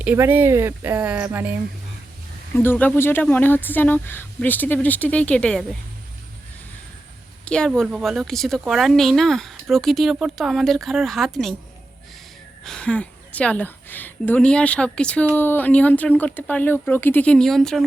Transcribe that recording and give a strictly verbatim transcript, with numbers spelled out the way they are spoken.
এবারে মানে দুর্গা পুজোটা মনে হচ্ছে যেন বৃষ্টিতে বৃষ্টিতেই কেটে যাবে। কি আর বলবো বলো, কিছু তো করার নেই না, প্রকৃতির ওপর তো আমাদের কারোর হাত নেই। হ্যাঁ চলো, দুনিয়ার সব কিছু নিয়ন্ত্রণ করতে পারলেও প্রকৃতিকে নিয়ন্ত্রণ।